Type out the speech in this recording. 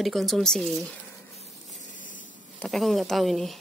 Dikonsumsi. Tapi aku nggak tahu ini.